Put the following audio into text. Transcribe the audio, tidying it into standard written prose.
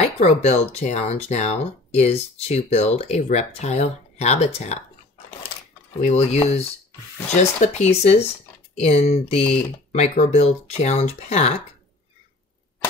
Microbuild challenge now is to build a reptile habitat. We will use just the pieces in the microbuild challenge pack.